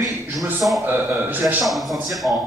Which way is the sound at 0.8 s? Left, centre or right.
Right.